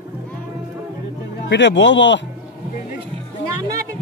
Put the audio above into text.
Peter ball ball.